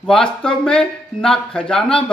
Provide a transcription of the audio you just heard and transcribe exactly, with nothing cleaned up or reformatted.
वास्तव में ना खजाना।